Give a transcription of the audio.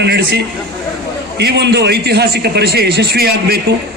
ನಡೆಸಿ ಈ ಒಂದು ಐತಿಹಾಸಿಕ ಪರಿಷೆ ಯಶಸ್ವಿಯಾಗಬೇಕು.